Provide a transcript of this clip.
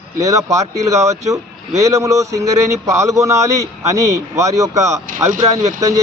లేదా పార్టీలు కావచ్చు, వేలములో సింగరేణి పాల్గొనాలి అని వారి యొక్క అభిప్రాయాన్ని వ్యక్తం.